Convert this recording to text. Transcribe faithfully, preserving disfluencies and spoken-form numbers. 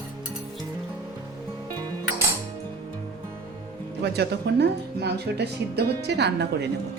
এবার যতক্ষণ না মাংসটা সিদ্ধ হচ্ছে রান্না করে নেব।